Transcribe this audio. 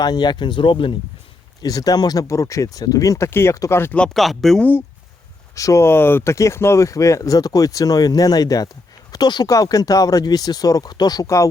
Як він зроблений. І за те можна поручитися. То він такий, як то кажуть, в лапках БУ, що таких нових ви за такою ціною не знайдете. Хто шукав Кентавра 240, хто шукав.